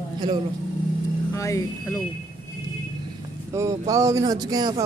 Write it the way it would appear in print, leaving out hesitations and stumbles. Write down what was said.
Hello hello, hi hello. तो पापा भी नहा चुके हैं।